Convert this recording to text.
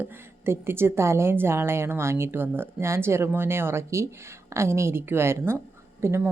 തെറ്റിച്ച് തലയും ചാളയാണ് വാങ്ങിയിട്ട് വന്നത്. ഞാൻ ചെറുമോനെ ഉറക്കി അങ്ങനെ ഇരിക്കുമായിരുന്നു. പിന്നെ.